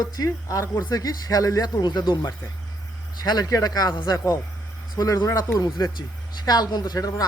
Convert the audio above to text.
হচ্ছি আর করছে কি, শ্যালে লিয়া তরমুজটা দম মারছে। শ্যালের কি একটা কাজ আছে কও? সোলের জন্য একটা তরমুজ লেচ্ছি, শ্যাল পর্যন্ত সেটার পর।